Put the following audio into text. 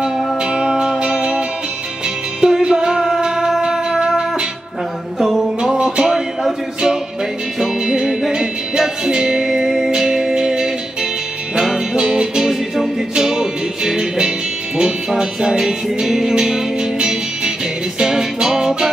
對吧？難道我可以扭轉宿命，重遇你一次？難道故事終結早已注定，沒法制止？其實我不。